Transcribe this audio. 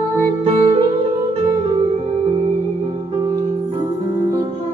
(no speech)